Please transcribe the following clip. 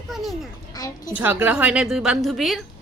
ঝগড়া হয় না দুই বান্ধবীর?